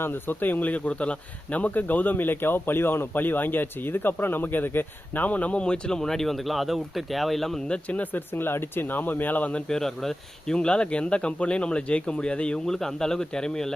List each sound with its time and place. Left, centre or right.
0.0 s speech: left; by 7.6 s centre
7.7 s speech: left
9.6 s speech: centre